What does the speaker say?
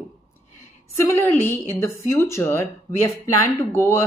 Similarly, in the future, we have planned to go